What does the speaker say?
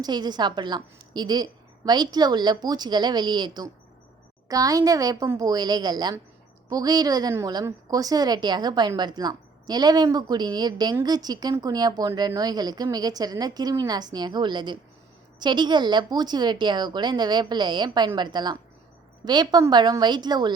செய்து சாப்பிடலாம். இது வயிற்றில் உள்ள பூச்சிகளை வெளியேற்றும். காய்ந்த வேப்பம்பூ இலைகளை புகையிடுவதன் மூலம் கொசு விரட்டியாக பயன்படுத்தலாம். நிலவேம்பு குடிநீர் டெங்கு, சிக்கன் குனியா போன்ற நோய்களுக்கு மிகச்சிறந்த கிருமி நாசினியாக உள்ளது. செடிகளில் பூச்சி விரட்டியாக கூட இந்த வேப்பிலையை பயன்படுத்தலாம். வேப்பம்பழம் வயிற்றில் உள்ள